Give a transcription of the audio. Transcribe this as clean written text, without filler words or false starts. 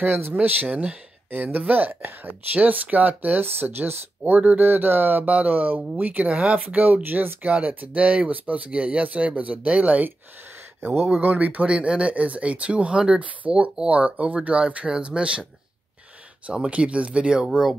Transmission in the Vette. I just got this. I just ordered it about a week and a half ago. Just got it today. Was supposed to get it yesterday, but it's a day late. And what we're going to be putting in it is a 204R overdrive transmission. So I'm going to keep this video real